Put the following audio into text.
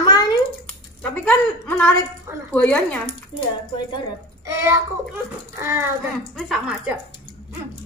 Ini. Tapi kan menarik buayanya. Iya, buaya darat. Aku. Ini sama aja.